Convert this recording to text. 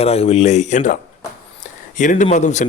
தயாராகவில்லை என்றான். 2 மாதம் சென்ற.